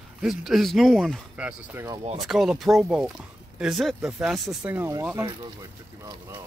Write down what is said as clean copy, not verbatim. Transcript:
His new one. Fastest thing on water. It's called a Pro Boat. Is it the fastest thing on water? It goes like 50 miles an hour.